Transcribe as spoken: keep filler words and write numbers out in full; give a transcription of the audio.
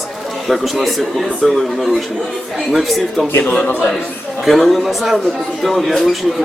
Також нас всіх покрутили в наручники. Не всіх там Кинули на землю. Кинули на землю, покрутили в наручники.